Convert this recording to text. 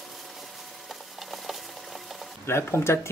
และผมจะ